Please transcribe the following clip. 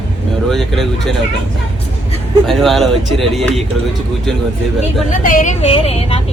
మేము రోజు ఇక్కడే కూర్చొని వెళ్తాం. పని వాళ్ళ వచ్చి రెడీ అయ్యి ఇక్కడికి వచ్చి కూర్చొని కొంతసేపు వెళ్తాం. మీకున్న ధైర్యం వేరే, నాకు.